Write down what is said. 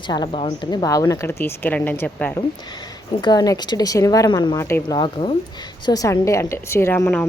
చాలా బాగుంటుంది, బాబుని అక్కడ తీసుకెళ్ళండి అని చెప్పారు. ఇంకా నెక్స్ట్ డే శనివారం అనమాట ఈ vlog. So Sunday అంటే శ్రీరామనవమి.